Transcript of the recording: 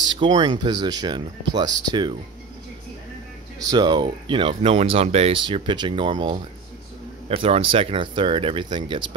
Scoring position +2. So, you know, if no one's on base, you're pitching normal. If they're on second or third, everything gets